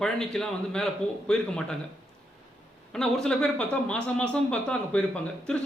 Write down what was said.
பழனிக்கெல்லாம் வந்து மேலே போயிருக்க மாட்டாங்க. ஆனால் ஒரு சில பேர் பார்த்தா மாதம் மாதம் பார்த்தா அங்கே போயிருப்பாங்க.